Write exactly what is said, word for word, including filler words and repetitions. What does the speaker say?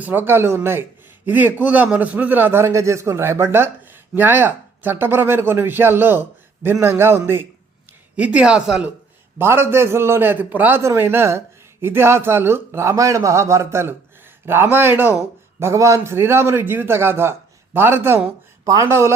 శ్లోకాలు ఉన్నాయి. ఇది ఎక్కువగా మనుస్మృతిని ఆధారంగా చేసుకుని రాయబడ్డ న్యాయ చట్టపరమైన కొన్ని విషయాల్లో భిన్నంగా ఉంది. ఇతిహాసాలు. భారతదేశంలోని అతి పురాతనమైన ఇతిహాసాలు రామాయణ మహాభారతాలు. రామాయణం భగవాన్ శ్రీరాముని జీవిత గాథ, భారతం పాండవుల.